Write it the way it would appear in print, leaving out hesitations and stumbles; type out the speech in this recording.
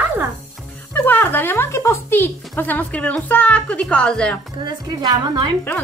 Ma guarda, abbiamo anche post-it. Possiamo scrivere un sacco di cose. Cosa scriviamo noi? Però.